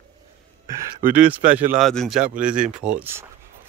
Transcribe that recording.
We do specialize in Japanese imports.